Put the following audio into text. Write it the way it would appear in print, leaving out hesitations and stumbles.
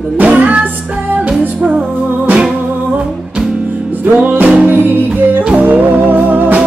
The last bell is rung. Don't let me get home.